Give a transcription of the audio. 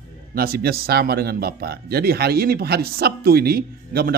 Nasibnya sama dengan Bapak. Jadi hari ini, hari Sabtu ini nggak.